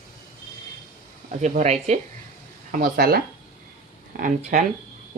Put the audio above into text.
असे भरायचे हा मसाला आणि छान.